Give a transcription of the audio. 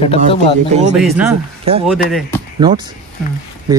वो भेजना, क्या? वो दे दे नोट्स।